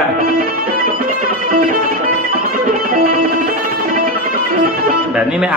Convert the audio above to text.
แบบนี้ไม่